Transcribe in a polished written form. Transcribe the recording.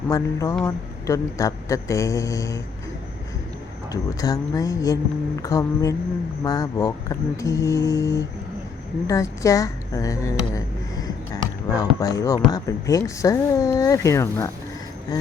มันร้อนจนตับจะแตก อยู่ทางไหนเย็นคอมเมนต์มาบอกกันทีนะจ๊ะ เว้าไปเว้ามาเป็นเพลงเสยพี่น้องเนาะ